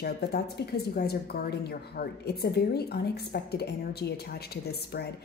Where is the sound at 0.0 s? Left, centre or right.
Left.